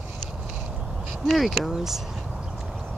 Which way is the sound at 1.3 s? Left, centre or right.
Centre.